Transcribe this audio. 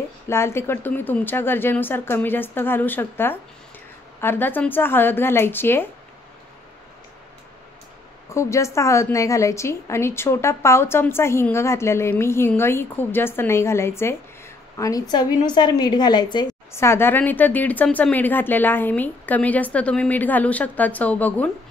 लाल तिखट तुम्ही तुमच्या गरजेनुसार कमी जास्त घालू शकता. अर्धा चमचा हळद घालायची आहे, खूप जास्त हळद नाही घालायची. आणि छोटा पाव चमचा हिंग घातलेला आहे मी, हिंगही खूप जास्त नाही घालायचे. आणि चवीनुसार मीठ घालायचे. साधारण इथं 1.5 चमचा मीठ घातलेला आहे मी, कमी जास्त तुम्ही मीठ घालू शकता चव बघून.